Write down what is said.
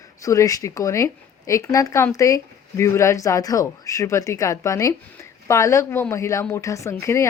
सुरेश तिकोने, एकनाथ कामते, भिवराज जाधव, श्रीपती कातबाने, पालक व महिला मोठ्या संख्येने.